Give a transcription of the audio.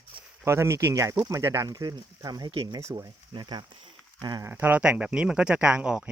เพราะถ้ามีกิ่งใหญ่ปุ๊บมันจะดันขึ้นทำให้กิ่งไม่สวยนะครับ ถ้าเราแต่งแบบนี้มันก็จะกางออก